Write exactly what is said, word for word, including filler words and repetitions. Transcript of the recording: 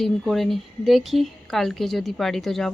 ডিম করে নিই, দেখি কালকে যদি পারি তো যাব।